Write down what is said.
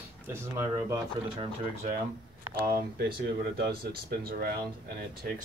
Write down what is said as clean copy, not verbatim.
This is my robot for the term 2 exam. Basically what it does is it spins around and it takes